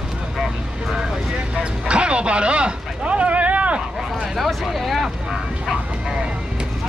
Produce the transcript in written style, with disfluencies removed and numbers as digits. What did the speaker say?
开500落啊！来来啊！来我四个啊！